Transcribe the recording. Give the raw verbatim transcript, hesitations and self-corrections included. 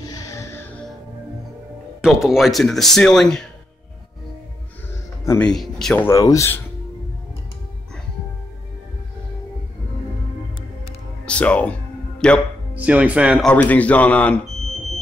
Built the lights into the ceiling. Let me kill those. So, yep, ceiling fan, everything's done on.